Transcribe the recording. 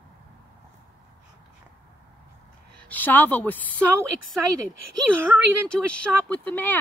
Shalva was so excited, he hurried into his shop with the man.